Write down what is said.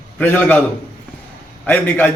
ప్రజలు కాదు. అవి మీకు.